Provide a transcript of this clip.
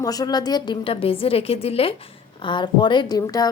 মশলা দিয়ে ডিমটা ভেজে রেখে দিলে আর পরে ডিমটা